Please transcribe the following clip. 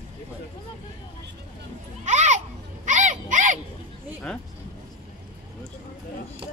Hein?